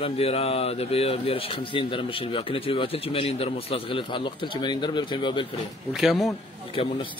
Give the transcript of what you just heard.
مديره دابا مديره شي 50 درهم باش نبيعو، كنا تنبيعو حتى 80 درهم، وصلت غلات واحد الوقت حتى 80 درهم، دابا تنبيعو ب 1000 ريال. والكمون؟ الكمون نفس.